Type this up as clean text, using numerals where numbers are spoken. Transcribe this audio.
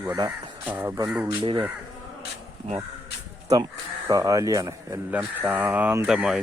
ഇവിടെ ഹാർബറിന്റെ ഉള്ളിൽ മൊത്തം കാലിയാണ്, എല്ലാം ശാന്തമായി.